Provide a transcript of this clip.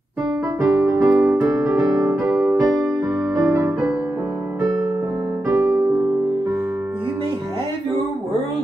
You may have your world.